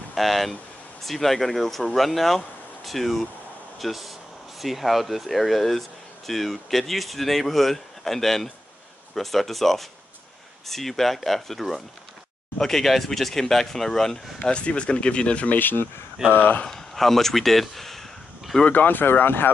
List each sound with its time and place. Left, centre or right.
0.1 s speech: centre
14.5 s speech: left
15.5 s speech: left
16.6 s speech: centre
18.7 s speech: left